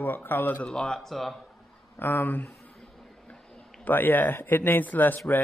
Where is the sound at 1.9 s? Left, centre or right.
Left.